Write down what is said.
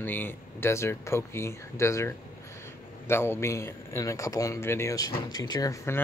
The desert, PokeDesert. That will be in a couple of videos in the future. For now.